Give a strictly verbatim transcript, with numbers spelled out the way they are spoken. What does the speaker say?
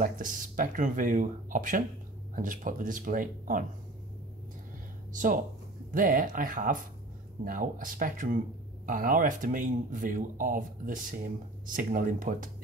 Select the spectrum view option and just put the display on. So there I have now a spectrum, an R F domain view of the same signal input.